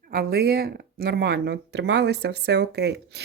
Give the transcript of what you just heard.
Але нормально трималися, все окей.